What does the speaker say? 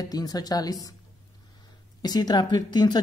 340। इसी तरह फिर 300।